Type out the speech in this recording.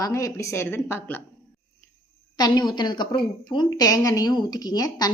வாங்க எப்படி செய்கிறதுன்னு பார்க்கலாம். தண்ணி ஊற்றுனதுக்கப்புறம் உப்பும் தேங்காய் எண்ணெயும் ஊற்றிக்கிங்க. தண்ணி.